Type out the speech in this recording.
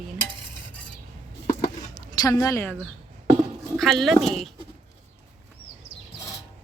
छान झाले अगं, खाल्लं मी.